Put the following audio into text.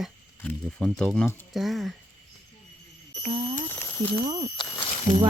นี่ก็ฝนตกเนาะ จ้า ป๊าด พี่น้อง เมื่อว